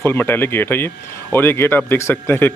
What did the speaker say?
Full metallic gate है ये। और ये गेट आप देख सकते हैं कि।